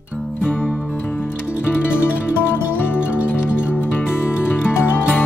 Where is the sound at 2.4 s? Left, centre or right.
Left.